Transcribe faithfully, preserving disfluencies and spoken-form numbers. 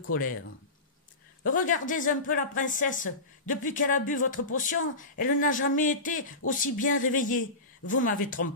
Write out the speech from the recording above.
Colère. Regardez un peu la princesse. Depuis qu'elle a bu votre potion, elle n'a jamais été aussi bien réveillée. Vous m'avez trompé.